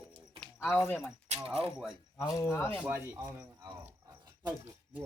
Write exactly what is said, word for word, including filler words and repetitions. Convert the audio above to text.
આવો મહેમાન. આવો બુઆજી. આવો. આવો મહેમાન. બુઆજી. આવો મહેમાન. આવો.